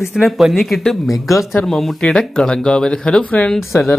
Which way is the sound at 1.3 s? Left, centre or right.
Left.